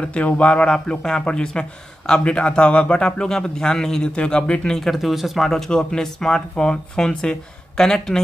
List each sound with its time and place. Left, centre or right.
0.0 s a man's voice: left
4.1 s speech: left
4.7 s speech: centre
5.5 s a man's voice: centre